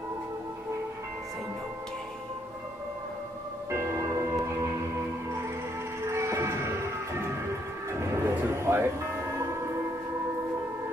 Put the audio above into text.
This ain't no game. Is that too quiet?